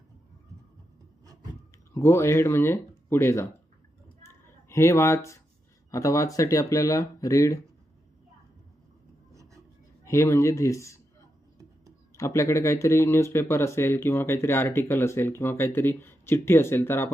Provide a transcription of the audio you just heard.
Go ahead म्हणजे पुढे जा. हे वाच. आता वाचसाठी आपल्याला रीड. हे म्हणजे धिस. आपल्याकडे काहीतरी न्यूजपेपर असेल किंवा काहीतरी आर्टिकल असेल किंवा काहीतरी चिठ्ठी असेल तर आपण.